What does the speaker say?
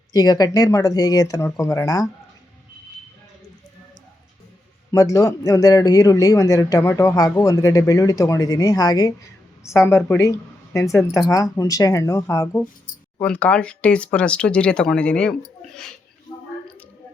ಈಗ ಕಟ್ನೀರು ಮಾಡೋದು ಹೇಗೆ ಅಂತ ನೋಡ್ಕೊಂಬರೋಣ. ಮೊದಲು ಒಂದೆರಡು ಈರುಳ್ಳಿ, ಒಂದೆರಡು ಟೊಮೆಟೊ ಹಾಗೂ ಒಂದು ಗಡ್ಡೆ ಬೆಳ್ಳುಳ್ಳಿ ತೊಗೊಂಡಿದ್ದೀನಿ. ಹಾಗೆ ಸಾಂಬಾರು ಪುಡಿ, ನೆನೆಸಂತಹ ಹುಣಸೆಹಣ್ಣು ಹಾಗೂ ಒಂದು 1/4 ಟೀ ಸ್ಪೂನಷ್ಟು ಜೀರಿಗೆ ತೊಗೊಂಡಿದ್ದೀನಿ.